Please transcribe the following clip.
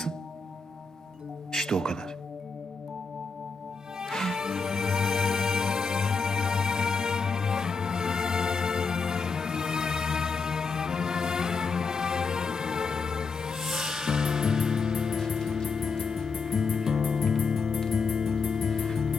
İşte o kadar.